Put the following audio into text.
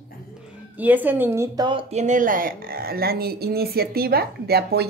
Y ese niñito tiene la iniciativa de apoyar.